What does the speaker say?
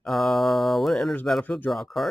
When it enters the battlefield, draw a card.